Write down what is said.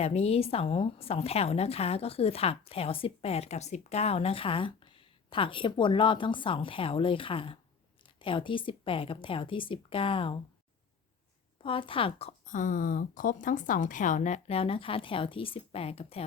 บนี้สองแถวนะคะ ก็คือถักแถว 18 กับ 19 นะคะ ถัก F วนรอบทั้งสองแถวเลยค่ะ แถวที่ 18 กับแถวที่ 19 พอถัก ครบทั้งสองแถวแล้วนะคะ แถวที่ 18 กับแถว